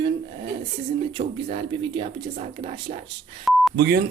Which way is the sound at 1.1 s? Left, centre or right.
Centre.